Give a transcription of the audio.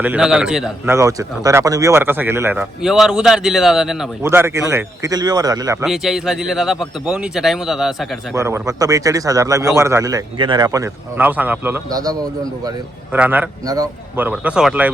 नगावचे दादा. नगावचे. तर आपण व्यवहार कसा केलेला आहे आता? व्यवहार उधार दिले दादा त्यांना बैल. उधार केलेला आहे. किती व्यवहार झालेला आहे आपला? 42 ला दिले दादा, फक्त बवणीचा टाइम होता दादा सकाळ सकाळ. बरोबर, फक्त 42,000ला व्यवहार झालेला आहे. घेणारे आपण आहेत. नाव सांगा आपल्याला. दादा भाऊ दोन पाटील. राहणार? नगाव. बरोबर. कसं वाटलं?